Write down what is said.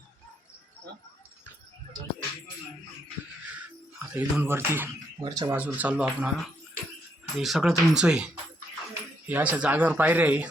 आता इथून वरती वरच्या बाजूला चाललो आपण आता. हे सगळ्यात उंच आहे. हे अशा जागेवर पायऱ्या आहे.